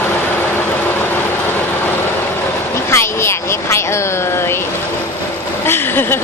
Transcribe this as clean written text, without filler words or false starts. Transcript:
นี่ใครเนี่ย นี่ใครเอ่ย